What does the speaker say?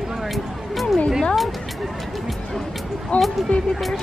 Hi, my love. Oh, baby, they're